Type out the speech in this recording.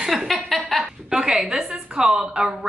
Okay, this is called a